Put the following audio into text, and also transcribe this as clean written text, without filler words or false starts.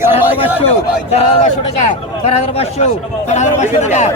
4500, 4500 টাকা, 4500, 4500 টাকা।